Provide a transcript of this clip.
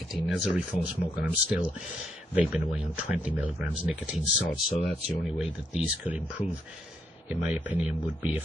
Nicotine. As a reform smoker, I'm still vaping away on 20 milligrams nicotine salt, so that's the only way that these could improve, in my opinion, would be if